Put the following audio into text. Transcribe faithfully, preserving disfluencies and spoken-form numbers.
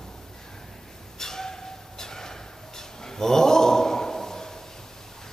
오.